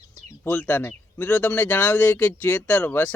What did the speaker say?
ભૂલતા નહીં. મિત્રો, તમને જણાવી દઈએ કે ચૈતર.